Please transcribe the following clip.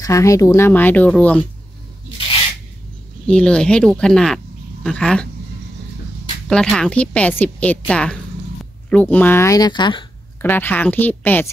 ค่ะให้ดูหน้าไม้โดยรวม นี่เลยให้ดูขนาดนะคะ กระถางที่ 81จ้ะ ลูกไม้นะคะ กระถางที่